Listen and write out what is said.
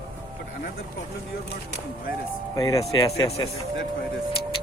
But another problem you are not looking, virus. Virus, yes. That virus.